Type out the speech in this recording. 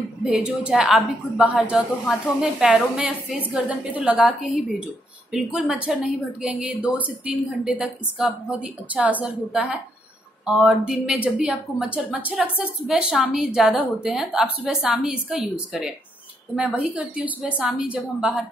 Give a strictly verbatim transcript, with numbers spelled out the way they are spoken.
भेजो, चाहे आप भी खुद बाहर जाओ तो हाथों में, पैरों में या फेस, गर्दन पे तो लगा के ही भेजो, बिल्कुल मच्छर नहीं भटकेंगे। दो से तीन घंटे तक इसका बहुत ही अच्छा असर होता है। और दिन में जब भी आपको मच्छर मच्छर अक्सर सुबह शाम ही ज़्यादा होते हैं, तो आप सुबह शाम ही इसका यूज़ करें। तो मैं वही करती हूँ, सुबह शाम ही जब हम बाहर।